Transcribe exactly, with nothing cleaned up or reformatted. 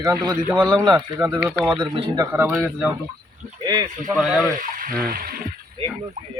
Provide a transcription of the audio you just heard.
সেখান থেকে দিতে পারলাম না, সেখান থেকে তো আমাদের মেশিনটা খারাপ হয়ে গেছে, যাও তো কি করা যাবে। হ্যাঁ।